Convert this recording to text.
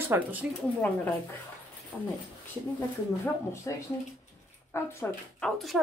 Sluit, dat is niet onbelangrijk. Oh nee, ik zit niet lekker in mijn vel, nog steeds niet. Autosluit, autosluit.